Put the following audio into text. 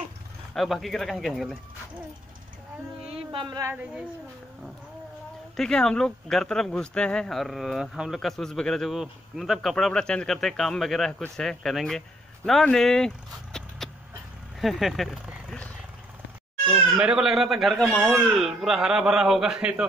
और बाकी के कहीं कहीं गए? ठीक है, हम लोग घर तरफ घुसते हैं और हम लोग का शूज़ वगैरह जो मतलब कपड़ा वपड़ा चेंज करते हैं, काम वगैरह कुछ है करेंगे ना। नहीं तो मेरे को लग रहा था घर का माहौल पूरा हरा भरा होगा, ये तो।